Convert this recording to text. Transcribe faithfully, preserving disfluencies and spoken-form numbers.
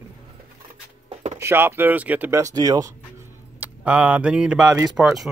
Shop those, get the best deals. Uh, then you need to buy these parts from